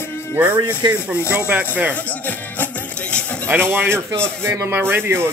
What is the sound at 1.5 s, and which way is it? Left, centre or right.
Speech, right.